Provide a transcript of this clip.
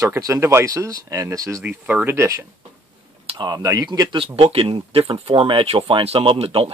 Circuits and Devices, and this is the third edition. Now you can get this book in different formats. You'll find some of them that don't